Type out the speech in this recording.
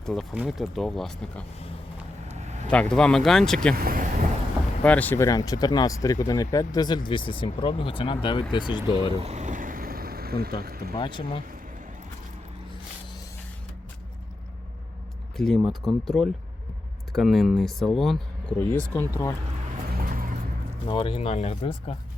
Телефонуйте до власника. Так, два меганчики. Перший варіант 14 рік, 1,5 дизель, 207 пробігу, ціна 9 тисяч доларів. Контакти бачимо. Клімат-контроль, тканинний салон, круїз-контроль. На оригінальних дисках.